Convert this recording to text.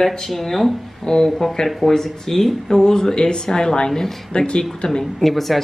Gatinho ou qualquer coisa aqui, eu uso esse eyeliner da Kiko também. E você acha